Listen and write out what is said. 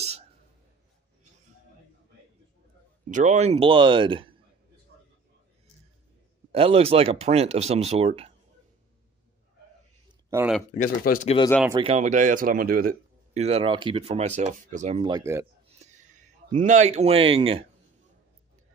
Drawing Blood. That looks like a print of some sort. I don't know. I guess we're supposed to give those out on Free Comic Book Day. That's what I'm going to do with it. Either that or I'll keep it for myself because I'm like that. Nightwing.